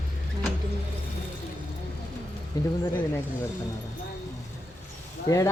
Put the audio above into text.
ఇంటి ముందరే వినాయకుని పెడుతున్నారా? ఏడా?